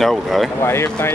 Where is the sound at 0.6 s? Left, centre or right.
Left.